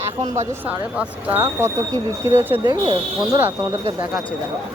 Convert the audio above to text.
এখন বাজে 5:30, কত কি বিক্রি হচ্ছে দেখবে বন্ধুরা, তোমাদেরকে দেখাচ্ছি দেখো।